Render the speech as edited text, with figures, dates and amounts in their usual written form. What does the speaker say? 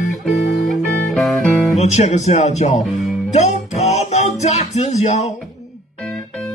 Well, check us out, y'all. Don't call no doctors, y'all.